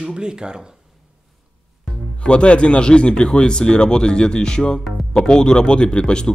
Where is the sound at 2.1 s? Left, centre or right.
Left.